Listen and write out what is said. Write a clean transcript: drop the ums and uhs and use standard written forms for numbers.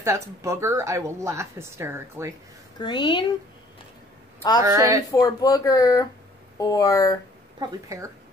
If that's booger, I will laugh hysterically. Green option for booger or probably pear.